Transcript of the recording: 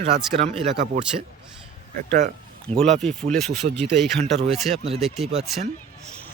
রাজগ্রাম এলাকা পড়ছে। একটা গোলাপি ফুলে সুসজ্জিত এইখানটা রয়েছে, আপনারা দেখতেই পাচ্ছেন।